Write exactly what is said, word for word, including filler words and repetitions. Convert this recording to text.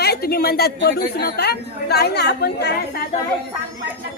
आहे, तुम्ही म्हणतात पडूच नका, काय ना आपण काय साधं आहे सांग पाटला.